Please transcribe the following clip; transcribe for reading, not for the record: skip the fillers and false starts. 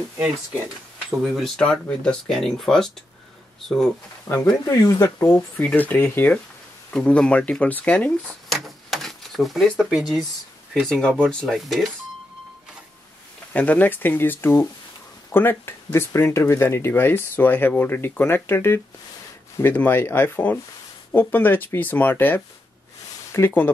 And scanning. So we will start with the scanning first. So I'm going to use the top feeder tray here to do the multiple scannings. So place the pages facing upwards like this. And the next thing is to connect this printer with any device. So I have already connected it with my iPhone. Open the HP Smart app, click on the